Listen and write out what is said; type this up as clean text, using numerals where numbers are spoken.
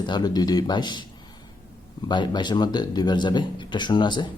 তাহলে 2 2 22, 22-এর মধ্যে দুইবার যাবে, একটা শূন্য আছে।